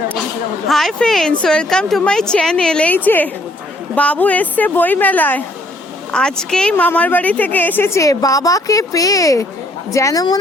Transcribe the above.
Hi friends, welcome to my channel. এই যে বাবু এসছে বই মেলায়, আজকেই মামার বাড়ি থেকে এসেছে। বাবাকে পেয়ে যেন মনে